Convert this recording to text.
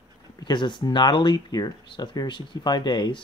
because it's not a leap year, so 365 days.